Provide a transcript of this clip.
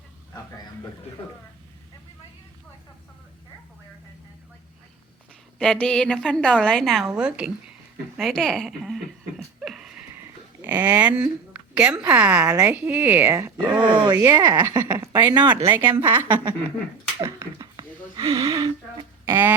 Okay, I'm looking. And we might even collect up some of the, careful there, Hen Hen. Like, Daddy in the front door right now working. Right there. And Grandpa right here. Oh yeah. Why not like Grandpa? And